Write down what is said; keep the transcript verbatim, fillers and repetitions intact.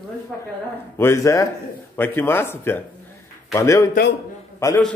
Pois é. Mas que massa, tia. Valeu, então. Valeu.